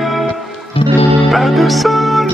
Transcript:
Pas de soleil.